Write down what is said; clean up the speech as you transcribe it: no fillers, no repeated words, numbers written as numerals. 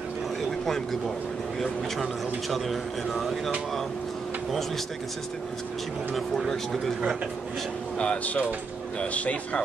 Yeah, we playing good ball right now. We trying to help each other, and as long as we stay consistent and keep moving in that forward direction, good things will happen for us. So, Safe House.